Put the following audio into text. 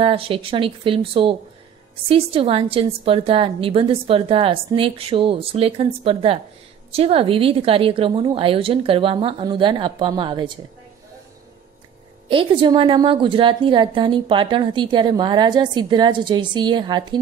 શૈક્ષણિક film show, શિષ્ટ વાંચન સ્પર્ધા, નિબંધ સ્પર્ધા, સ્નેક શો, સુલેખન સ્પર્ધા જેવા વિવિધ કાર્યક્રમોનું આયોજન કરવામાં અનુદાન આપવામાં આવે છે. એક જમાનામાં ગુજરાતની રાજધાની પાટણ હતી, ત્યારે મહારાજા સિદ્ધરાજ જયસિંહે હાથીની